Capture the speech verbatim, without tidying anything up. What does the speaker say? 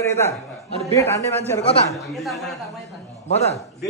यता। अनि बेट हान्ने मान्छेहरू कता? म त।